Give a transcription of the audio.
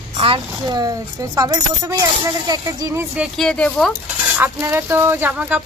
আর তো সবের প্রথমেই আপনাদেরকে একটা জিনিস দেখিয়ে দেব। আপনারা তো জামা কাপড়।